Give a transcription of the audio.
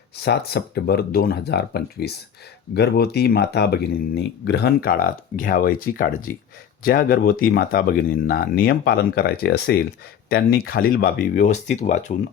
7 September 2025. गर्भवती माता भगिनींनी ग्रहण काळात घ्यावयाची काळजी. ज्या गर्भवती माता भगिनींना नियम पालन करायचे असेल, त्यांनी खालील बाबी व्यवस्थित वाचून.